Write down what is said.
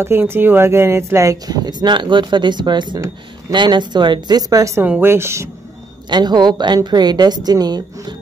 Talking to you again, it's like it's not good for this person. Nine of Swords. This person wish and hope and pray destiny.